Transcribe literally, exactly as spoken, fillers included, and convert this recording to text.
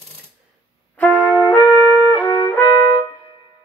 (no speech)